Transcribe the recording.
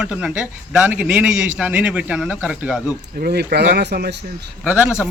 అంటున్నంటే దానికి నేనే చేసినా నేనే పెట్టినా అనడం కరెక్ట్ కాదు. ఇప్పుడు మీ ప్రధాన సమస్య ఏంటి? ప్రధాన సమస్య.